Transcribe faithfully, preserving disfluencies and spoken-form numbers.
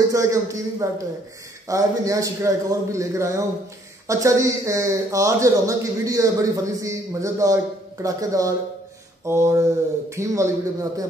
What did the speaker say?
कि हम तीन ही बैठे हैं। आज भी नया शिकरा एक और भी लेकर आया हूँ। अच्छा जी, आज रौनक की वीडियो है, बड़ी फनी सी, मज़ेदार, कड़ाकेदार और थीम वाली वीडियो बनाते हैं।